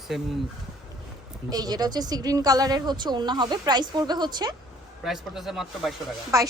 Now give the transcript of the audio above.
Same. এই যেটা হচ্ছে সি গ্রিন কালারের হচ্ছে ওড়না হবে। প্রাইস পড়বে হচ্ছে? প্রাইস পড়তেছে মাত্র 2200 টাকা।